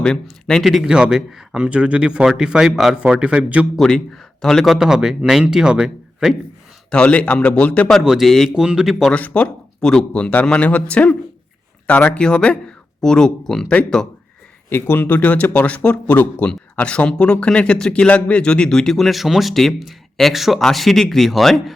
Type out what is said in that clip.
90 degree হবে। আমি যদি 45 আর 45 যোগ করি তাহলে কত হবে? 90 হবে, রাইট? তাহলে আমরা বলতে পারবো যে এই কোণ দুটি পরস্পর পূরক কোণ। তার মানে হচ্ছে তারা কি হবে? পূরক কোণ, তাই তো? এই কোণ দুটি হচ্ছে পরস্পর পূরক কোণ। আর সম্পূরক কোণের ক্ষেত্রে কি লাগবে? যদি দুইটি কোণের সমষ্টি 180 ডিগ্রি হয়।